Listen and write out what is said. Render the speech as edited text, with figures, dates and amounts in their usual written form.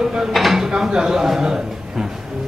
तुमचं काम झालं.